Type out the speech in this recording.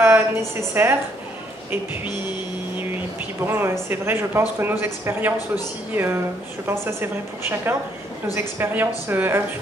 Nécessaire. Et puis bon, c'est vrai, je pense que nos expériences aussi, je pense que ça c'est vrai pour chacun, nos expériences influencent.